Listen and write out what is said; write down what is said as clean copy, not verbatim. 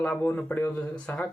ಲಾಭವನ್ನು ಪಡೆಯೋದು ಸಹ.